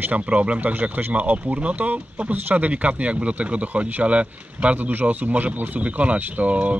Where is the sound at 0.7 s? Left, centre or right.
Right.